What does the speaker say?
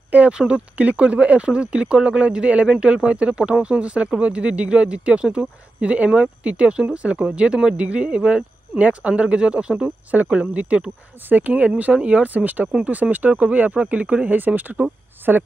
এই অপশ্যনটোত ক্লিক কৰি দিব। এই অপশ্যনটোত ক্লিক কৰাৰ লগে লগে যদি 11, 12 হয়, তেতিয়া প্ৰথম অপশ্যনটো চিলেক্ট কৰিব। যদি ডিগ্ৰী হয়, দ্বিতীয় অপশ্যনটো, যদি MA হয়, তৃতীয় অপশ্যনটো চিলেক্ট কৰিব। যিহেতু মই ডিগ্ৰী, এইবাৰ next under graduate অপশ্যনটো চিলেক্ট কৰি ল'ম, দ্বিতীয়টো। চেকিং এডমিশ্যন ইয়াৰ ছেমিষ্টাৰ, কোনটো ছেমিষ্টাৰ কৰিব, ইয়াৰ পৰা ক্লিক কৰি সেই ছেমিষ্টাৰটো চিলেক্ট।